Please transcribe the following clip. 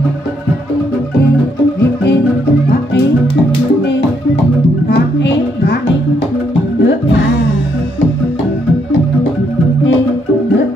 E E E H E E H E H E H A E H.